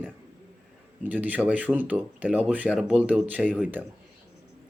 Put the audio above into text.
না। যদি সবাই শুনতো তাহলে অবশ্যই আরও বলতে উৎসাহী হইতাম।